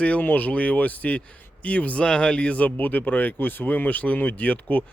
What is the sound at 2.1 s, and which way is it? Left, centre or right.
Speech, centre.